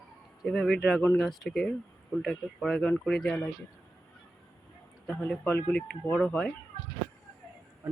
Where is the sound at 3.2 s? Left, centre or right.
Centre.